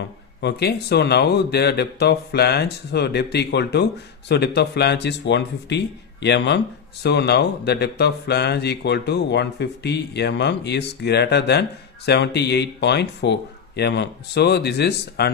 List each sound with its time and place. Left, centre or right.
0.4 s speech: left